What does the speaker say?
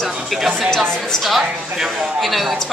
Because it doesn't stop. You know, it's.